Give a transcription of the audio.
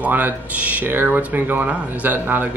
Want to share what's been going on. Is that not a good